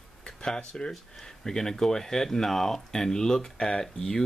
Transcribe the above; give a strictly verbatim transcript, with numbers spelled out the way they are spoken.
Capacitors. We're going to go ahead now and look at